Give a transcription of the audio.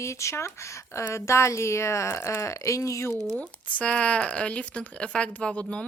Далі NU, це ліфтинг ефект 2 в одному.